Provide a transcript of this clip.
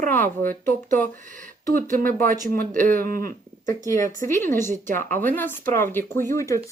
Правою. Тобто тут ми бачимо таке цивільне життя, а ви насправді кують.